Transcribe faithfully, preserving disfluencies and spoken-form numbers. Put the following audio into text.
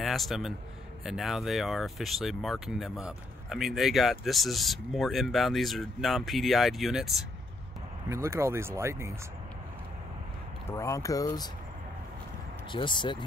Asked them, and, and now they are officially marking them up. I mean, they got, this is more inbound. These are non-P D I'd units. I mean, look at all these Lightnings. Broncos just sitting